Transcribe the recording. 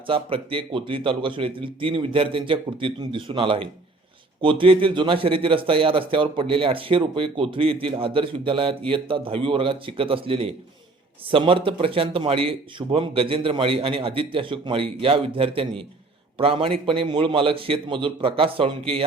चा प्रत्यय कोथळी तालुका येथील तीन विद्यार्थ्यांच्या कृतीतून दिसून आला आहे. कोथळी येथील जुना शर्यती रस्ता या रस्त्यावर पडलेले 800 रुपये कोथळी येथील आदर्श विद्यालयात इयत्ता 10वी वर्गात शिकत असलेले समर्थ प्रशांत माळी, शुभम गजेंद्र माळी आणि आदित्य अशोक माळी या विद्यार्थ्यांनी प्रामाणिकपणे मूळ मालक शेतमजूर प्रकाश साळुंके या.